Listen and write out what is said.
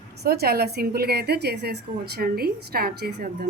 So చాలా సింపుల్గా అయితే చేసేసుకోవచ్చండి. స్టార్ట్ చేసేద్దాం.